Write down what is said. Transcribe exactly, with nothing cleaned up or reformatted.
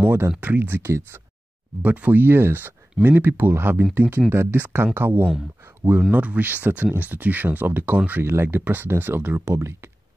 More than three decades. But for years, many people have been thinking that this cankerworm will not reach certain institutions of the country like the Presidency of the Republic.